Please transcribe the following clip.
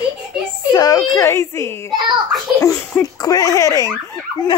So crazy. Quit hitting. No.